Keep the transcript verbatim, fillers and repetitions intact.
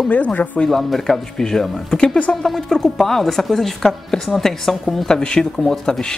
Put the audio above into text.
Eu mesmo já fui lá no mercado de pijama, porque o pessoal não tá muito preocupado, essa coisa de ficar prestando atenção como um tá vestido, como o outro tá vestido.